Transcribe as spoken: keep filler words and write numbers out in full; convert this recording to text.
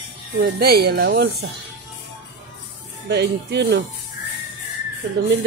Muy bella la bolsa. veintiuno del dos mil.